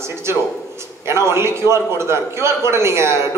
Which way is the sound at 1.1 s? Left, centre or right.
Right.